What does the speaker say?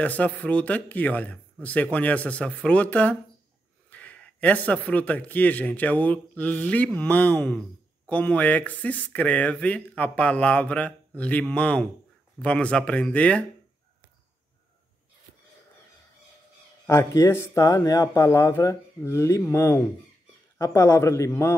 Essa fruta aqui, olha. Você conhece essa fruta? Essa fruta aqui, gente, é o limão. Como é que se escreve a palavra limão? Vamos aprender? Aqui está, né, a palavra limão. A palavra limão,